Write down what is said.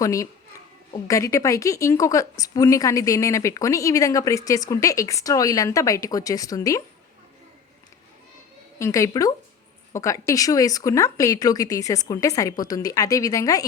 కొని గరిటె పైకి ఇంకొక స్పూన్ని కానీ దేన్నైనా పెట్టుకొని ఈ విధంగా ప్రెస్ చేసుకుంటే ఎక్స్ట్రా ఆయిల్ అంతా బయటకు వచ్చేస్తుంది. ఇంకా ఇప్పుడు ఒక టిష్యూ వేసుకున్న ప్లేట్లోకి తీసేసుకుంటే సరిపోతుంది. అదేవిధంగా.